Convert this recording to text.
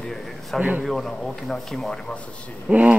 で下げるような大きな木もありますし。